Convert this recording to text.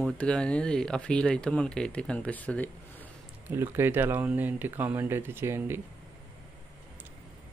స్మూత్గా అనేది ఆ ఫీల్ అయితే మనకైతే కనిపిస్తుంది. లుక్ అయితే ఎలా ఉంది ఏంటి కామెంట్ అయితే చేయండి.